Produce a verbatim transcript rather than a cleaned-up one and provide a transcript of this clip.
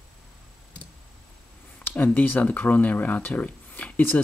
And these are the coronary artery. It's a